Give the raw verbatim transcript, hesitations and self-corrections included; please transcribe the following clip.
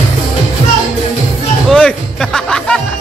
Uy!